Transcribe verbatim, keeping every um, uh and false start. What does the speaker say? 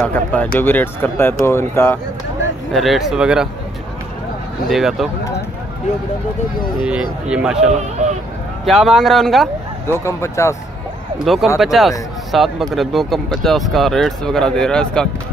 करता है, जो भी रेट्स करता है तो इनका रेट्स वगैरह देगा। तो ये ये माशाल्लाह क्या मांग रहे हो उनका? दो कम पचास। दो कम पचास, सात बकरे, दो कम पचास का रेट्स वगैरह दे रहा है इसका।